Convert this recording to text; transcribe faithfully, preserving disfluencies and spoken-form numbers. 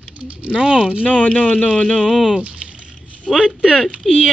No, no, no, no, no. What the?